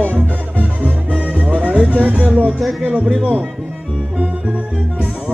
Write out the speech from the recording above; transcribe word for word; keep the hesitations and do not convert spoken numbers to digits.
Ahora ahí chéquenlo, chéquenlo, primo.